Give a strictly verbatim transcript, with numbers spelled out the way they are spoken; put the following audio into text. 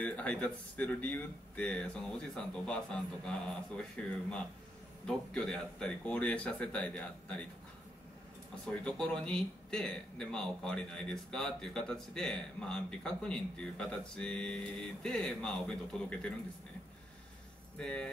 配達してる理由って、そのおじいさんとおばあさんとか、そういうまあ独居であったり高齢者世帯であったりとか、まあ、そういうところに行って、でまあお変わりないですかっていう形で、まあ、安否確認っていう形で、まあ、お弁当届けてるんですね。で。